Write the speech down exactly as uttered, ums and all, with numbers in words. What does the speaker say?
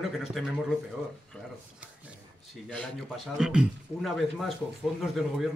Bueno, que nos tememos lo peor, claro. Eh, si ya el año pasado, una vez más, con fondos del gobierno.